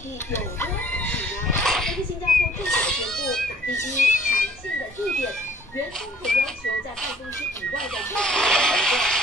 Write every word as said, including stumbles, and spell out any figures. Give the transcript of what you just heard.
有多弹性呢？根据新加坡政府的宣布，那第一，弹性的地点，员工可要求在办公室以外的任何地点工作。